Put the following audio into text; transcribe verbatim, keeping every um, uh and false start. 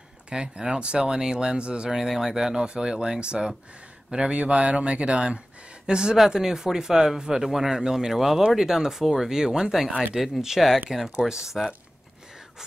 Okay, and I don't sell any lenses or anything like that, no affiliate links, so whatever you buy, I don't make a dime. This is about the new forty-five to one hundred millimeter. Well, I've already done the full review. One thing I didn't check, and of course that